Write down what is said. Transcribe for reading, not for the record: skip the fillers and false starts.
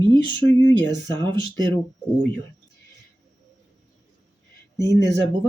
Мішую я завжди рукою. І не забувайте.